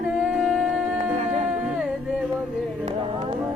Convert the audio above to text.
देव.